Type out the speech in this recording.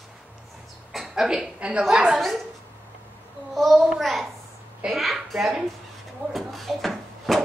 Okay, and the last one? Horus. Okay, grab him. It's